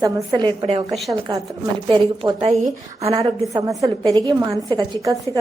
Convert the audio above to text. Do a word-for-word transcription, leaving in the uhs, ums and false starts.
సమస్యలు ఏర్పడే అవకాశాలు మరి పెరిగిపోతాయి. అనారోగ్య సమస్యలు పెరిగి మానసిక చికిత్స.